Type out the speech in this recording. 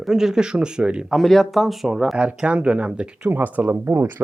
Öncelikle şunu söyleyeyim. Ameliyattan sonra erken dönemdeki tüm hastaların burun uçları